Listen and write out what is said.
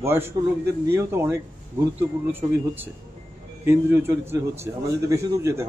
বয়স্ক লোকদের নিয়েও তো অনেক গুরুত্বপূর্ণ ছবি হচ্ছে, কেন্দ্রীয় চরিত্রে হচ্ছে। আমরা যদি বেশি দূর যেতে